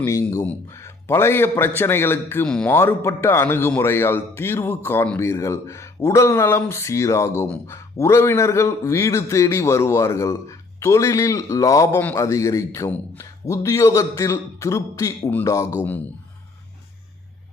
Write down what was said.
நீங்கும். பழைய பிரச்சனைகளுக்கு மாறுபட்ட அணுகுமுறையால் தீர்வு காண்பீர்கள். உடல் நலம் சீராகும். உறவினர்கள் வீடு தேடி வருவார்கள். தொழிலில் லாபம் அதிகரிக்கும். உத்தியோகத்தில் திருப்தி உண்டாகும்.